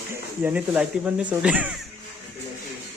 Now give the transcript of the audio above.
यांनी तर लाईटी पण नाही सोडली.